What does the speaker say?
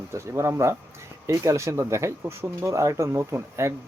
এবার আমরা এই কালেকশনটা দেখাই, খুব সুন্দর আর একটা নতুন।